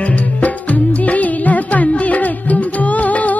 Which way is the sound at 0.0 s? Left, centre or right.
Left.